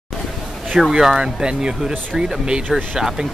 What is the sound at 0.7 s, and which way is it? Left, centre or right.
Speech, centre.